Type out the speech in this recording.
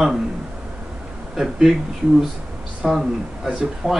A big huge sun as a point.